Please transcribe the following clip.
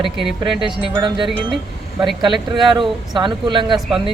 వారికి రిప్రజెంటేషన్ ఇవ్వడం జరిగింది. మరి కలెక్టర్ గారు సానుకూలంగా స్పందించి.